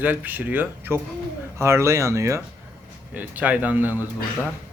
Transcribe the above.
Güzel pişiriyor. Çok harlı yanıyor. Çaydanlığımız burada.